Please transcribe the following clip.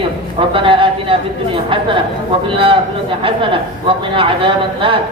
ربنا آتنا في الدنيا حسنة وفي الآخرة حسنة وقنا عذاب النار.